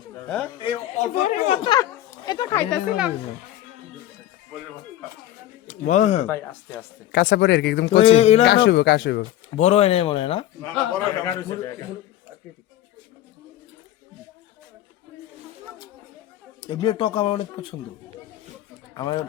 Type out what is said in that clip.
হ্যাঁ। এটা খাইতেছিলাম। বড় হ্যাঁ। কাঁচা পরে আর কি, একদম কচি। কাশ হইব, কাশ হইব। বড় হয় নাই মনে হয় না? এমনি টক আমার অনেক পছন্দ। আমার।